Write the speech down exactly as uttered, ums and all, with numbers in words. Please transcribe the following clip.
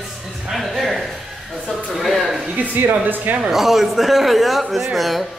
It's, it's kind of there. That's up to Rand. You can see it on this camera. Oh, it's there. Yep, it's, it's there. there.